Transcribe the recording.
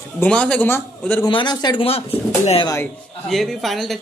घुमा उसे, घुमा उधर, घुमा ना उस साइड घुमा। ले भाई ये भी फाइनल।